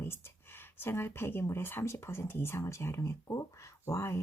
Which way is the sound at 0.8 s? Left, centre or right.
Left.